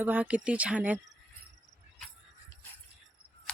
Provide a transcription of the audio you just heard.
पहा किती छान आहेत.